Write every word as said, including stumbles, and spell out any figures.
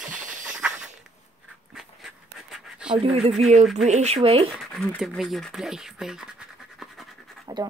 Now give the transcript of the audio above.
I'll do it the real British way. The real British way. I don't.